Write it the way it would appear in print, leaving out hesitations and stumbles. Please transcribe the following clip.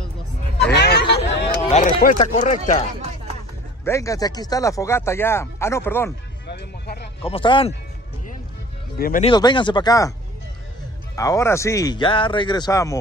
La respuesta correcta. Vénganse, aquí está la fogata ya. Ah, no, perdón. ¿Cómo están? Bienvenidos, vénganse para acá. Ahora sí, ya regresamos.